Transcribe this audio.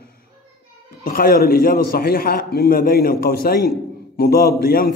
تخير الإجابة الصحيحة مما بين القوسين. مضاد ينفع.